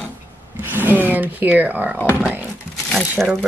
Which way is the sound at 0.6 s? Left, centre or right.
Right.